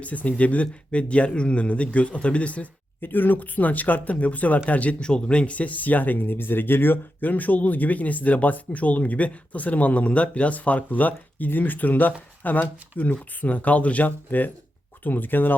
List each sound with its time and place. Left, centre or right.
0.0 s speech: left
3.0 s speech: left
14.3 s speech: left